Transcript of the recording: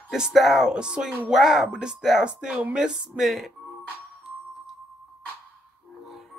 The style swing wide, but the style still miss me.